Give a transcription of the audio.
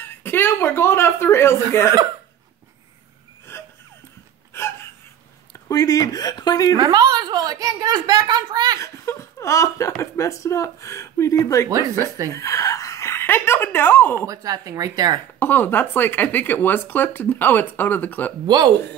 Kim, we're going off the rails again. We need. My mouth is full. I can't get us back on track. Oh no, I've messed it up. We need like. What is this thing? I don't know. What's that thing right there? Oh, that's like, I think it was clipped. Now it's out of the clip. Whoa.